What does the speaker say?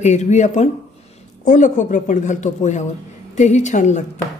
एरवी आपण ओलं खोबरं पण घालतो पोह्यावर, तेही छान लागतं.